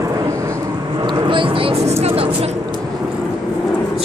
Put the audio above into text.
Moim zdaniem wszystko dobrze.